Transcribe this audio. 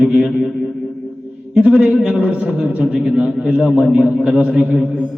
ഇതുവരെ ഞങ്ങളോട് സഹകരിച്ചുകൊണ്ടിരിക്കുന്ന എല്ലാ മാന്യ കലാസ്നേഹികൾക്കും.